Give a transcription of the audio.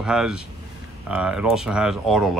It also has auto